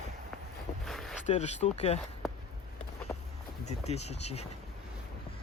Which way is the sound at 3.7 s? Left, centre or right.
Left.